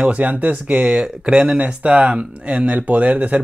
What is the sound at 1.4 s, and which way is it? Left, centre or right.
Speech, right.